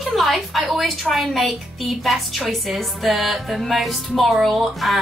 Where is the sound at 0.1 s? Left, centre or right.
Centre.